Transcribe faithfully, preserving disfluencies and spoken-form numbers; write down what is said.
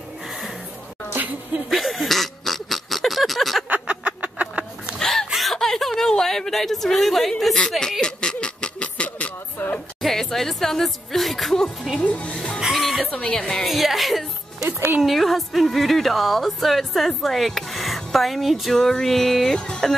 I don't know why, but I just really like this thing. So awesome. Okay, so I just found this really cool thing. We need this when we get married. Yes. It's a new husband voodoo doll. So it says like, buy me jewelry, and then